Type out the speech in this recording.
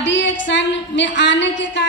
DXN में आने के कारण।